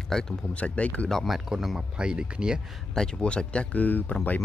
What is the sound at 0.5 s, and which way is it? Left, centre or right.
Speech, left.